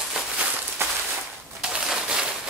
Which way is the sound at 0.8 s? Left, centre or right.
Right.